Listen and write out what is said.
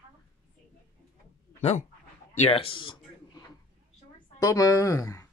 No. Yes. Bummer.